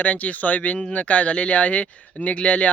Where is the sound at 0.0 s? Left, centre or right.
Left.